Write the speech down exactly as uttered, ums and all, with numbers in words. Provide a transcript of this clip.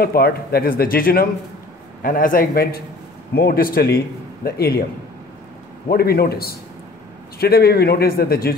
Part, that is the jejunum, and as I went more distally, the ileum. What do we notice? Straight away we notice that the jejunum